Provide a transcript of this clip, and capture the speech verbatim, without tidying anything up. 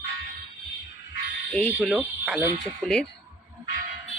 এই হলো কালঞ্চ ফুলের।